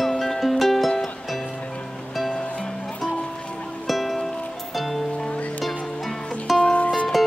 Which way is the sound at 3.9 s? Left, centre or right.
Centre.